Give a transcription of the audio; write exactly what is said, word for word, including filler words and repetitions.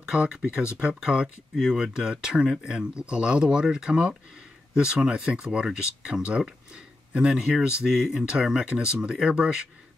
Cock, because a petcock, you would uh, turn it and allow the water to come out. This one, I think the water just comes out. And then here's the entire mechanism of the airbrush.